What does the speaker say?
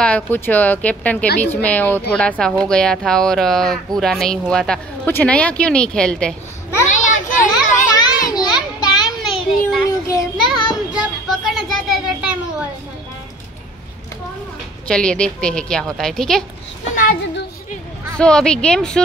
कुछ कैप्टन के बीच में वो थोड़ा सा हो गया था और पूरा नहीं हुआ था। कुछ नया क्यों नहीं खेलते? मैम टाइम नहीं रहता। मैम हम जब पकड़ने जाते हैं तो टाइम ओवर हो जाता है। चलिए देखते हैं क्या होता है, ठीक है। मैम आज दूसरी। सो अभी गेम शुरू।